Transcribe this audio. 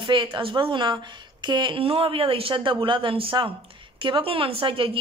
Fet, es va adonar que no havia deixat de volar d'ençà que va començar a llegir.